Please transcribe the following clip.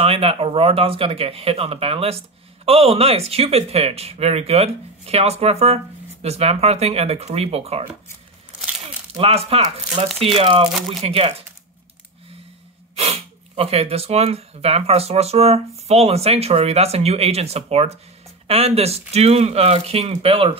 Sign that Auroradon's gonna get hit on the ban list. Oh, nice. Cupid Pitch. Very good. Chaos Griffer, this vampire thing, and the Kuriboh card. Last pack. Let's see what we can get. Okay, this one, Vampire Sorcerer, Fallen Sanctuary. That's a new agent support. And this Doom King Baylor.